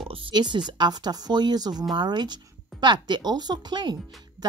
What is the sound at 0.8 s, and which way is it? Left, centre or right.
Speech, right.